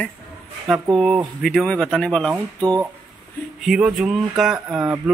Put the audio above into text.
मैं आपको वीडियो में बताने वाला हूँ। तो हीरो जूम का।